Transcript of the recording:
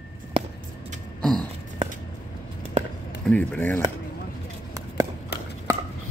I need a banana.